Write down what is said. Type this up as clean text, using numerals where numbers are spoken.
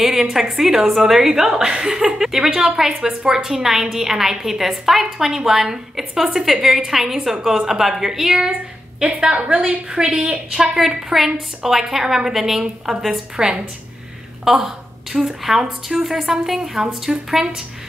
Canadian tuxedo, so there you go. The original price was $14.90 and I paid this $5.21. It's supposed to fit very tiny, so it goes above your ears. It's that really pretty checkered print. Oh, I can't remember the name of this print. Oh, houndstooth or something? Houndstooth print.